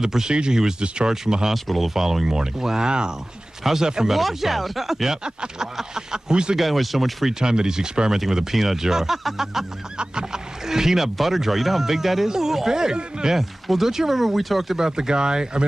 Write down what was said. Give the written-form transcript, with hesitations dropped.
The procedure, he was discharged from the hospital the following morning. Wow. How's that for medical science? Walked out. Yep. Wow. Who's the guy who has so much free time that he's experimenting with a peanut jar? Peanut butter jar. You know how big that is? Big. Yeah. Well, don't you remember we talked about the guy? I mean,